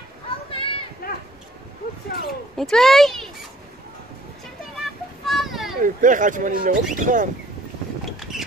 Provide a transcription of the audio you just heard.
Oma! Ja, goed zo. 1, 2. Pech had je maar niet meer op te gaan.